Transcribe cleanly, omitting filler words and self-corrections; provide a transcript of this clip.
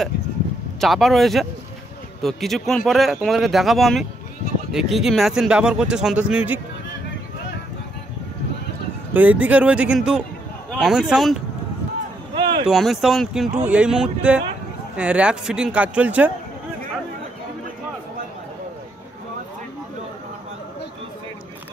চাপা রয়েছে। তো কিছুক্ষণ পরে তোমাদেরকে দেখাবো আমি যে কী কী মেশিন ব্যবহার করছে সন্তোষ মিউজিক। তো এইদিকে রয়েছে কিন্তু অমিত সাউন্ড। তো অমিত সাউন্ড কিন্তু এই মুহূর্তে র্যাক ফিটিং কাজ চলছে।